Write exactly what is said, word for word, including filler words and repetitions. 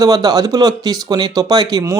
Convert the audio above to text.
వద్ద అదుపులోకి తీసుకుని తుపాకీ.